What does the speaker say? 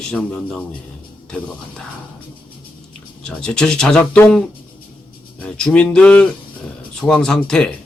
시장 면담 후에 되돌아간다. 자, 제천시 자작동 주민들 소강 상태.